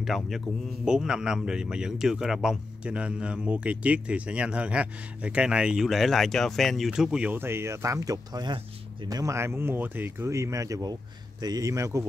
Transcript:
Trồng chắc cũng 4-5 năm rồi mà vẫn chưa có ra bông, cho nên mua cây chiết thì sẽ nhanh hơn ha. Thì cây này Vũ để lại cho fan YouTube của Vũ thì 80 thôi ha. Thì nếu mà ai muốn mua thì cứ email cho Vũ. Thì email của Vũ.